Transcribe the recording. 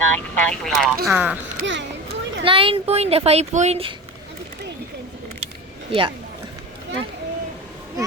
ആ, 9.5 point. Yeah.